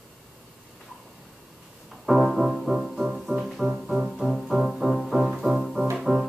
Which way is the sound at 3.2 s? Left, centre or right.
Centre.